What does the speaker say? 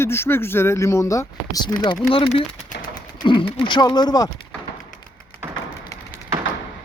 Düşmek üzere limonda. Bismillah. Bunların bir uçarları var.